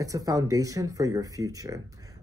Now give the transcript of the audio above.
It's a foundation for your future.